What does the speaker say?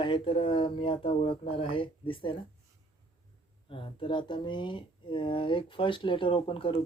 आहे, तर मी आता ओळखणार आहे. दिसतंय ना? हां, तर आता मी एक first letter open करू.